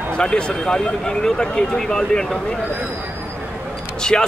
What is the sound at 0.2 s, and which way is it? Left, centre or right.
Speech, centre.